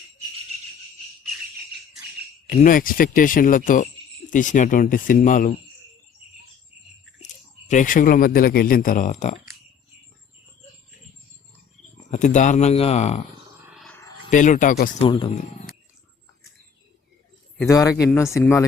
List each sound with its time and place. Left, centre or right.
2.5 s speech: left
7.7 s speech: left
12.1 s speech: left
13.7 s a sound: centre
14.3 s speech: left
15.0 s speech: centre
17.6 s speech: centre